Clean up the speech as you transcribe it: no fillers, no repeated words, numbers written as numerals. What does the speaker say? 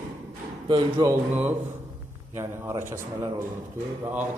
Bölgü olunub, yəni ara kəsmələr olunubdur və ağ.